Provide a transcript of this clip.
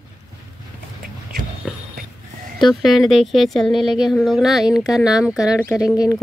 तो फ्रेंड देखिए चलने लगे हम लोग ना, इनका नामकरण करेंगे इनको।